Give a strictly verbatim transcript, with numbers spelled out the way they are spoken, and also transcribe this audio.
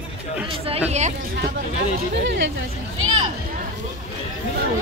Gì vậy?